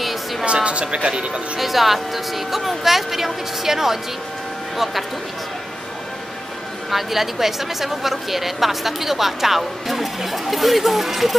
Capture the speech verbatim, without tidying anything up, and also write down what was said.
Sì, ma... Sono sempre carini quando ci Esatto, sì. Comunque speriamo che ci siano oggi. O a Cartoomics. Ma al di là di questo, mi serve un parrucchiere. Basta, chiudo qua. Ciao. Che figo, super.